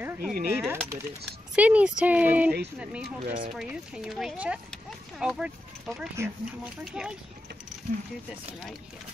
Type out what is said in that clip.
You can eat it, but it's Sydney's turn. Let me hold this for you. Can you reach it? Over here. Come over here. Do this one right here.